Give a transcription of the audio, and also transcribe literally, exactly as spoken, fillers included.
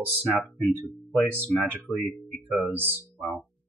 Snap into place magically because, well,